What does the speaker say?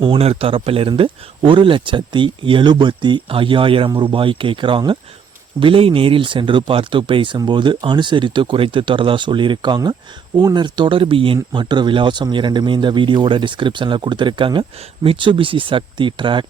Owner தரப்பிலிருந்து 1,75,000 ரூபாய் கேட்குறாங்க. விலை நேரில் சென்று பார்த்து பேசும்போது அனுசரித்து குறைத்து தரதா சொல்லியிருக்காங்க. ஓனர் தொடர்பு எண் மற்றும் விலாசம் இரண்டுமே இந்த வீடியோவோட டிஸ்கிரிப்ஷனில் கொடுத்துருக்காங்க. மிட்சுபிஷி சக்தி டிராக்டர்.